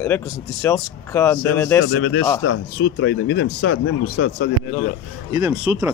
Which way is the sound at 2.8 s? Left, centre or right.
Left.